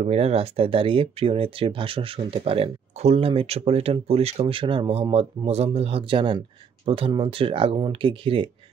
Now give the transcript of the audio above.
কর্মীরা রাস্তায় দাঁড়িয়ে প্রিয় নেত্রীর ভাষণ শুনতে পারেন। Khulna metropolitan police commissioner Mohammad Mozammel Haque জানান, প্রধানমন্ত্রীর আগমনকে ঘিরে।